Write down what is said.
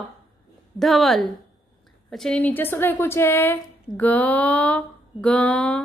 ધવલ. પછી એની નીચે શું લખ્યું છે? ગ ગ.